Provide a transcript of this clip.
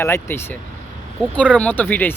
লাইতেছে, কুকুরের মতো ফিটাইছে।